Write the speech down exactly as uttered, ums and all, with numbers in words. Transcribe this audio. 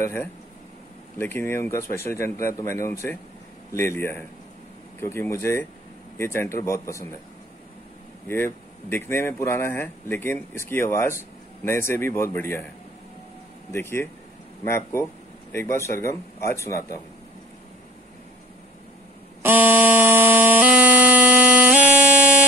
है, लेकिन ये उनका स्पेशल चैंटर है तो मैंने उनसे ले लिया है क्योंकि मुझे ये चैंटर बहुत पसंद है। ये दिखने में पुराना है लेकिन इसकी आवाज़ नए से भी बहुत बढ़िया है। देखिए, मैं आपको एक बार सरगम आज सुनाता हूँ।